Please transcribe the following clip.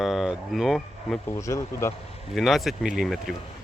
Дно ми положили туди 12 мм.